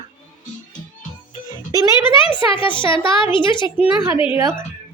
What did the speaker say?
Bir merhaba der misin arkadaşlar? Daha video çektiğinden haberi yok.